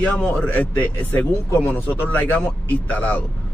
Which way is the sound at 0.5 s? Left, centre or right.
Left.